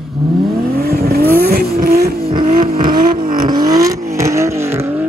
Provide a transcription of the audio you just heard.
(no speech)